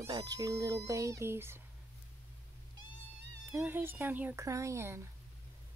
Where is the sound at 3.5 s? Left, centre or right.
Centre.